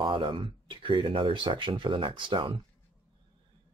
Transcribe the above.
Bottom to create another section for the next stone.